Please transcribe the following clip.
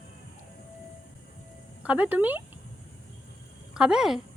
খাবে তুমি? খাবে?